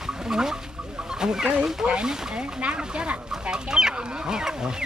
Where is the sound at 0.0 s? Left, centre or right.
Centre.